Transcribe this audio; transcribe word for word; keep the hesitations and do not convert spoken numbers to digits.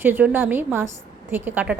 সেজন্য আমি মাছ থেকে কাঁটাটা।